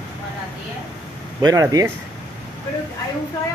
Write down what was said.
A las 10. Bueno, a las 10. Pero hay un flyer.